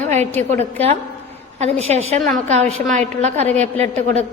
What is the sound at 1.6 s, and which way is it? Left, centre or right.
Speech, right.